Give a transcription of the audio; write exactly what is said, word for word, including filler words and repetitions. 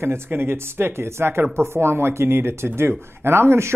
And it's gonna get sticky. It's not gonna perform like you need it to do. And I'm gonna show